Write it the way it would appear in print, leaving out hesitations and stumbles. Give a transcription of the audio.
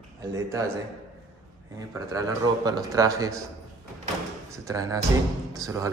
Al detalle, para traer la ropa, los trajes, se traen así. Entonces los